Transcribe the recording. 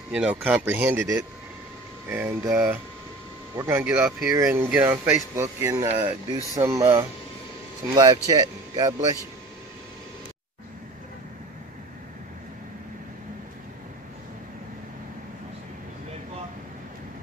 You know, comprehended it. And we're going to get off here and get on Facebook and do some live chatting. God bless you.